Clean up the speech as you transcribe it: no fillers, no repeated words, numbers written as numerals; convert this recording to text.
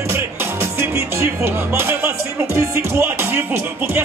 Receptivo, mas mesmo assim no psicoativo, porque.